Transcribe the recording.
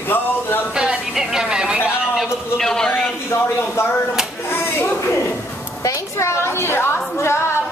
Gold and I'm Good, you did get man. We got it. No worries. He's already on third. I'm like, dang. Thanks, Ron. You did an awesome job.